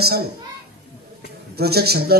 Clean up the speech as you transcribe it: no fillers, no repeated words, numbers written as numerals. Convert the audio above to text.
Sālu. Project semkā.